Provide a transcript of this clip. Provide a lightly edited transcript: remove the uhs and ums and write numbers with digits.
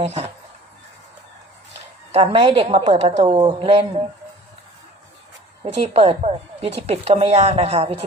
ค่ะ การไม่ให้เด็กมาเปิดประตูเล่น วิธีเปิดวิธีปิดก็ไม่ยากนะคะวิธี